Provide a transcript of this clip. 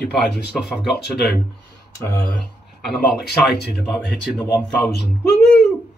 Occupied with stuff I've got to do, and I'm all excited about hitting the 1,000. Woo-woo!